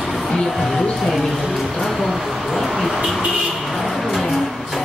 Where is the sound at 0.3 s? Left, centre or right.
Centre.